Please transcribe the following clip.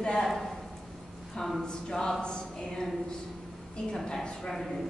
That comes jobs and income tax revenue.